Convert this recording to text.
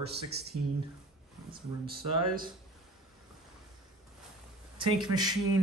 16 is the room size. Tank machine.